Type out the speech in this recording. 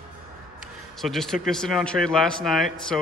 So just took this in on trade last night. So